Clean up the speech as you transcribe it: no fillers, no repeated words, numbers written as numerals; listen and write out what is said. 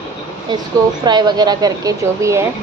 इसको फ्राई वगैरह करके जो भी है।